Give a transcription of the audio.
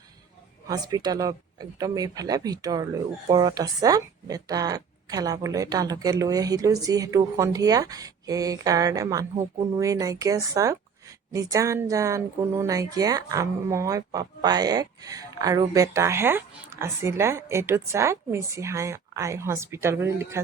হস্পিটেলৰ একদম এইফালে ভিতৰলৈ ওপৰত আছে। বেটাক খেলাবলৈ তালৈকে লৈ আহিলোঁ। যিহেতু সন্ধিয়া, সেইকাৰণে মানুহ কোনোৱেই নাইকিয়া। চাওক, নিজান জান, কোনো নাইকিয়া। মই, পাপায়েক আৰু বেটাহে আছিলে। এইটোত চাওক, মিচি আই হস্পিটেল বুলি লিখা।